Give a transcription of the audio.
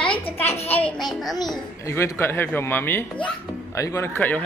Going to cut hair with my mommy. Are you going to cut hair with your mommy? Yeah. Are you going to cut your